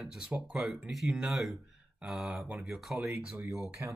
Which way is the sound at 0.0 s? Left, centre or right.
Centre.